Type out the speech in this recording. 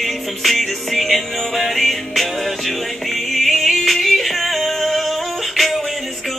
From sea to sea, and nobody does you like me. How? Girl, when it's gone.